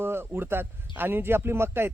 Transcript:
उडतात आणि जी आपली मक्का आहे.